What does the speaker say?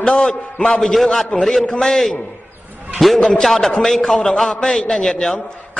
ដូចមកពីយើងអត់បង្រៀនក្មេង យើងកុំចោទតែក្មេងខុសទាំងអស់ពេកណាញាតិញោម។